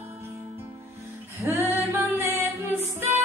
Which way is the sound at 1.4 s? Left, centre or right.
Right.